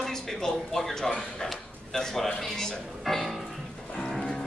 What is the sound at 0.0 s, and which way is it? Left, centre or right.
A man's voice, centre.